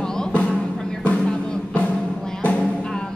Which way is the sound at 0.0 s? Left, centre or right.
Centre.